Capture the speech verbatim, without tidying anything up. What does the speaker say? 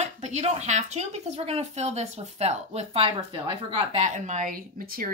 But you don't have to, because we're gonna fill this with felt, with fiberfill. I forgot that in my material.